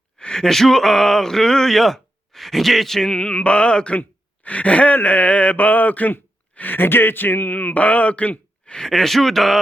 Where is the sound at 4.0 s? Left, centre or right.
Left.